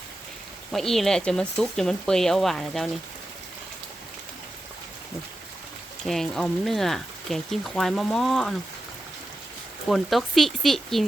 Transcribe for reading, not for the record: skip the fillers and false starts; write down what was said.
มาอี้แหละ จ๋นมันสุก จ๋นมันเปื่อยเอาว่านะเจ้านี่ แก๋งอ่อมเนื้อ แก๋งจิ๊นควายหม้อๆ เนาะ ฝนตกสิสิ กิ๋น